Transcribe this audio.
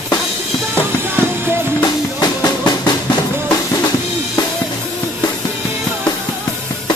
明日を変えてみよう。